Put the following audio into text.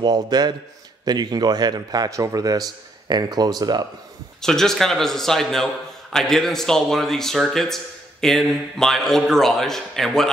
Wall dead, then you can go ahead and patch over this and close it up. So just kind of as a side note, I did install one of these circuits in my old garage, and what